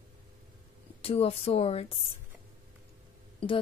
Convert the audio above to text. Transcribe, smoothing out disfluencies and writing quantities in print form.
Two of Swords, the